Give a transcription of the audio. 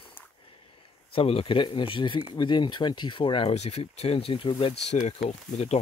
Let's have a look at it, and if it, within 24 hours, if it turns into a red circle with a dot